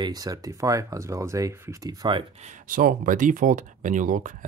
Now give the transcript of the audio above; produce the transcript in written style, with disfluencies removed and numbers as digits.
A35 as well as A55. So by default, when you look